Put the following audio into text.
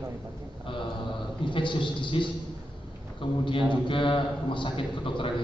Infectious Disease, kemudian juga Rumah Sakit Kedokteran.